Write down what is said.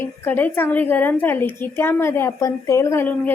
कढई चांगली गरम झाली की त्यामध्ये आपण तेल घालून.